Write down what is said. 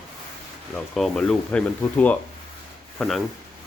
เราก็มาลูบให้มันทั่วๆ ผนัง